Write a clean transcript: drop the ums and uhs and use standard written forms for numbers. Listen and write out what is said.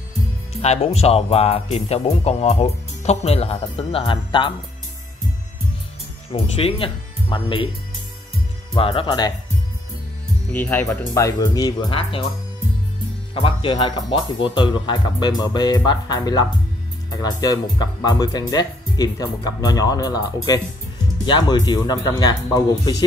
24 sò và kèm theo 4 con thúc nên là tính là 28. Nguồn xuyến nha, mạnh mỹ và rất là đẹp. Nghi hay và trưng bày vừa nghi vừa hát nha các bác. Các bác chơi hai cặp boss thì vô tư rồi, hai cặp BMB bass 25 hoặc là chơi một cặp 30 cân đét kèm theo một cặp nho nhỏ nữa là ok. Giá 10.500.000 bao gồm phí ship.